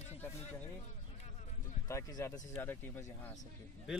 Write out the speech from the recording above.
करनी चाहिए ताकि ज़्यादा से ज़्यादा टीमें यहाँ आ सके।